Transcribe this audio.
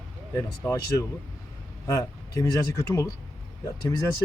En az. Daha içi de dolu. Ha, temizlense kötü mü olur? Ya temizlense.